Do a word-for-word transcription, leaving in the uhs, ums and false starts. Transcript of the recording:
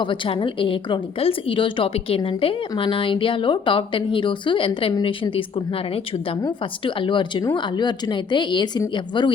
Our channel A Chronicles. ఈరోజు topic ఏంటంటే, మన ఇండియాలో top ten heroes ఎంత రెమ్యునరేషన్ తీసుకుంటున్నారనే చూద్దాము. ఫస్ట్ అల్లు అర్జున్. అల్లు అర్జున్ అయితే ఏ సిన్ ఎవ్వరు.